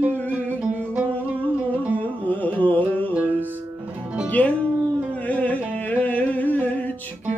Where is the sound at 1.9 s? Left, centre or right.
Left.